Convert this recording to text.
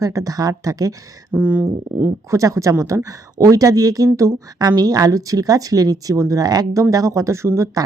একটা ধার থাকে, খোঁচা খোঁচা মতন, ওইটা দিয়ে কিন্তু আমি আলুর ছিলকা ছিলে নিচ্ছি বন্ধুরা। একদম দেখো কত সুন্দর।